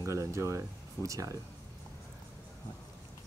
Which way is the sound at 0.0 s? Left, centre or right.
Right.